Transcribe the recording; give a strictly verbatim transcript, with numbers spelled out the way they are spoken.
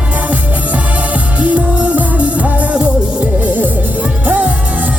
너만 바라볼 때.